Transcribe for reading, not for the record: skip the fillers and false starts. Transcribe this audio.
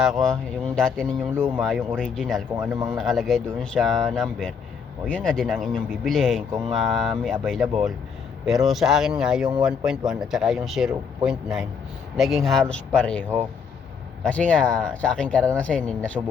Ako, yung dati ninyong luma, yung original, kung ano mang nakalagay doon sa number, o yun na din ang inyong bibilihin kung may available. Pero sa akin nga, yung 1.1 at saka yung 0.9, naging halos pareho. Kasi nga, sa aking karanasan, nasubukan.